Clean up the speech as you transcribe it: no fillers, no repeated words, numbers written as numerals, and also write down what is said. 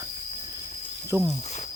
ซุ่ม